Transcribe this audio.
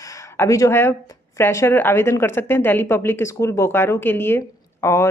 अभी जो है फ्रेशर आवेदन कर सकते हैं दिल्ली पब्लिक स्कूल बोकारो के लिए। और।